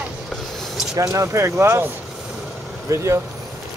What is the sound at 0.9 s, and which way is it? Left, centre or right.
Speech, right.